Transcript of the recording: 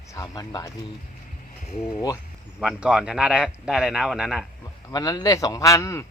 3,000 บาทนี่โอ้โห วันก่อนชนะได้อะไรนะวันนั้นอ่ะ วันนั้นได้2,000